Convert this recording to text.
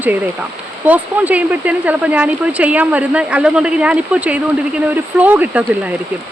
ചെയ്തേക്കാം. പോസ്റ്റ്പോൺ ചെയ്യുമ്പോഴത്തേനും ചിലപ്പോൾ ഞാനിപ്പോൾ ചെയ്യാൻ വരുന്ന, അല്ലെന്നുണ്ടെങ്കിൽ ഞാനിപ്പോൾ ചെയ്തുകൊണ്ടിരിക്കുന്ന ഒരു ഫ്ലോ കിട്ടത്തില്ലായിരിക്കും.